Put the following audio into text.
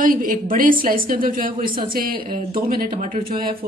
एक बड़े स्लाइस के अंदर जो है वो इस तरह से 2 मैंने टमाटर जो है वो।